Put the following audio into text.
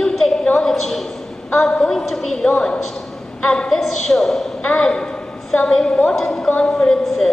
Technologies are going to be launched at this show and some important conferences.